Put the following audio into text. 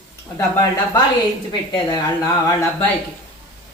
డబ్బాలు డబ్బాలు వేయించి పెట్టేది వాళ్ళ అబ్బాయికి.